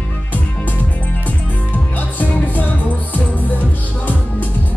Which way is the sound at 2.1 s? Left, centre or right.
Left.